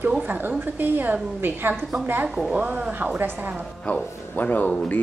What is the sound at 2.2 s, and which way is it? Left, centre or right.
Speech, centre.